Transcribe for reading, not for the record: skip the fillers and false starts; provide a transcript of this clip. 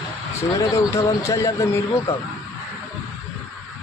सवेरे तो उठब हम चल जाब तो मिलबो कब?